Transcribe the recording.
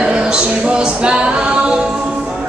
She was bound.